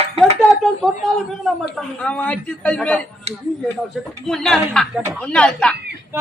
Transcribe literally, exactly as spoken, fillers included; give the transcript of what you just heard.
எந்த ஆட்டம் சொன்னாலும் வீணா மாட்டாங்க. அவன் அடிச்சு அது மாதிரி. முன்னால் தான், முன்னால் தான்.